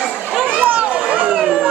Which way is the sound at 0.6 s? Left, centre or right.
Right.